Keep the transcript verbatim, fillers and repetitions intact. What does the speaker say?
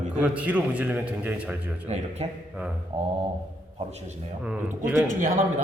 그걸 뒤로 문지르면 굉장히 잘 지워져. 그냥 이렇게? 어. 어, 바로 지워지네요. 음, 이것도 꿀팁 이건- 중에 하나입니다.